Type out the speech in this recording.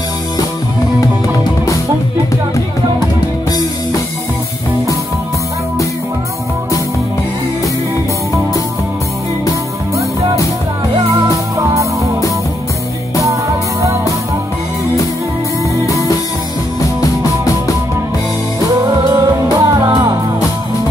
Mungkinkah kau miliki hati mampu ingin menjadi sahabatmu hingga akhir hayat nanti. Membara.